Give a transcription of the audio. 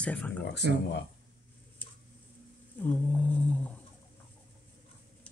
寫法。畫三畫。哦。